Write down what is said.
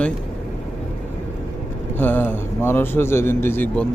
নাই। হ্যাঁ, মানুষের যেদিন রিজিক বন্ধ।